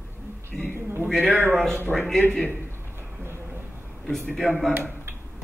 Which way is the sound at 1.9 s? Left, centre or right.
Centre.